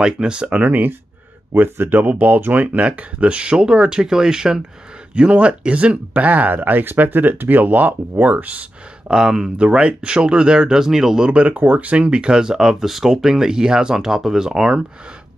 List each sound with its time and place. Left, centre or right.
0.0 s speech: centre
0.6 s speech: right
9.1 s speech: centre